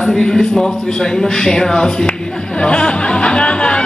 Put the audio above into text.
Nicht, wie du das machst, aber ich schaue immer schöner aus wie ich.